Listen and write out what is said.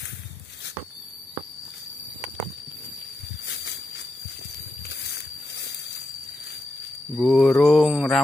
Burung.